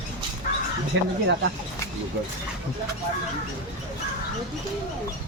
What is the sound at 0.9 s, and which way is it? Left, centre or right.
Speech, right.